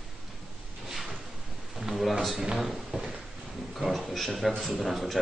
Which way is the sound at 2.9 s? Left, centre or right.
Centre.